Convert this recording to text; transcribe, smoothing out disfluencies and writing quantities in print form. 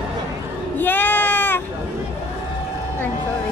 Yeah! Ay, sorry.